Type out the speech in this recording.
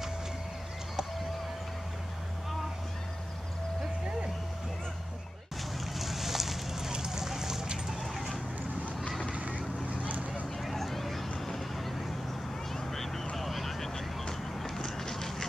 That's good.